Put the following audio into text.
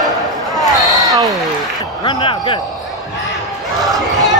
Oh, run it out, good.